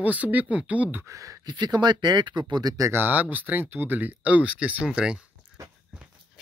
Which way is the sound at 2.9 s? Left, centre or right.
Right.